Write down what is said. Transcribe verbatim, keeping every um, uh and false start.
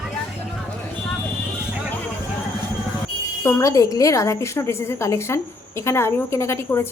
তোমরা দেখলে রাধাকৃষ্ণ ড্রেসেসের কালেকশান। এখানে আমিও কেনাকাটি করেছি।